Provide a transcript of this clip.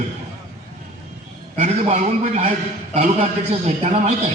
कारण ते बाळगुण पाटील आहेत, तालुका अध्यक्ष आहेत, त्यांना माहित आहे.